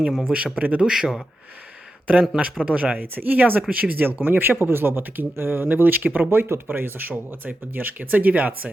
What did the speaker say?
Мінімум вище предыдущего. Тренд наш продовжується. І я заключив сделку. Мені взагалі повезло, бо такий невеличкий пробой тут произошов, оцей поддержки. Це девіація.